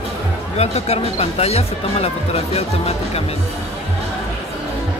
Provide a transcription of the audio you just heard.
Yo al tocar mi pantalla se toma la fotografía automáticamente.